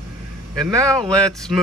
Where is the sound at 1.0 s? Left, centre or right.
Centre.